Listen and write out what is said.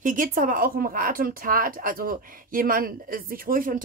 Hier geht's aber auch um Rat und Tat, also jemand sich ruhig und